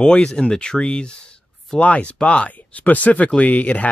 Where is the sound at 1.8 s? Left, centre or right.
Left.